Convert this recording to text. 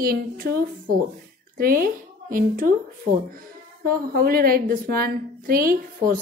Into 4. 3 into 4. So how will you write this one? 3 4.